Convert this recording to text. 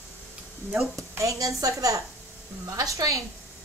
Nope. Ain't gonna suck it up. My stream.